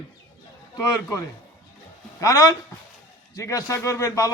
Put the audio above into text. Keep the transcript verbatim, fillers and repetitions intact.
তৈরি করে। কারণ জিজ্ঞাসা করবেন ভালো।